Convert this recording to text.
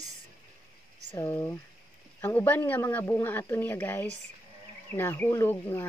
So, ang uban nga mga bunga ato niya guys, nahulog nga.